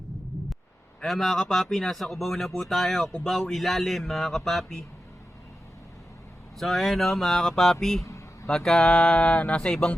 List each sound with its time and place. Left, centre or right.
1.0 s speech: centre
6.6 s speech: centre
8.9 s music: left
9.6 s speech: centre